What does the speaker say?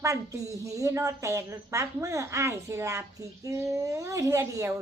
ปั้นตีหีเนาะแตกปักมืออ้ายสิลาบสิจื้อเทื่อเดียว